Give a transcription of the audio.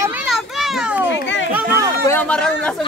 Voy a amarrar un lazo.